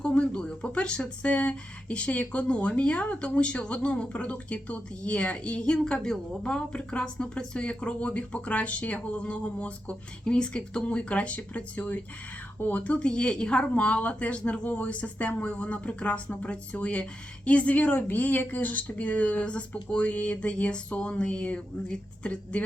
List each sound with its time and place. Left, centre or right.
0.0 s speech: centre